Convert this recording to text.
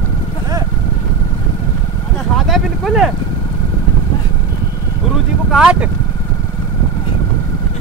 उठा दे बिल्कुल, गुरुजी को काट।